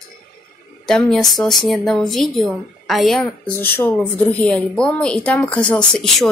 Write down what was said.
Там не осталось ни одного видео, а я зашел в другие альбомы, и там оказался еще